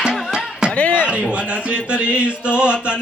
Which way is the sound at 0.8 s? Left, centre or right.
Left.